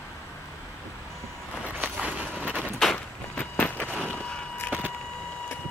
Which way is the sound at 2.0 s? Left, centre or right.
Right.